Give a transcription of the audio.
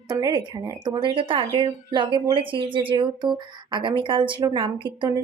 এখানে। তোমাদেরকে তো আগের ব্লগে বলেছি যে যেহেতু আগামীকাল ছিল নাম কীর্তনের।